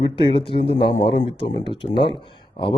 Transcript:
விட்ட இடத்திலிருந்து நாம் ஆரம்பித்தோம் என்று சொன்னால்.